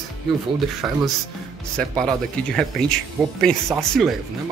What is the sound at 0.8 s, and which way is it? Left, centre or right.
Speech, centre.